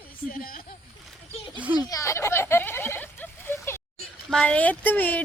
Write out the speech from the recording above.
മഴയത്ത്.